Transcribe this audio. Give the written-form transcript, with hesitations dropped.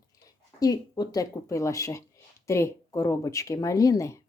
І оте купила ще три коробочки малини.